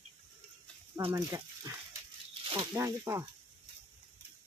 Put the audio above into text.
ว่ามันจะ ออกได้หรือเปล่า